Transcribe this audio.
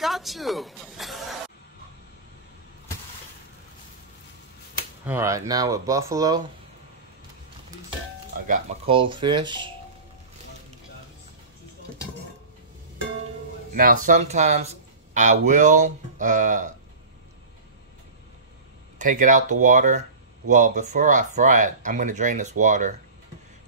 Got you. All right, now with buffalo, I got my cold fish. Now sometimes I will take it out the water. Well, before I fry it, I'm going to drain this water.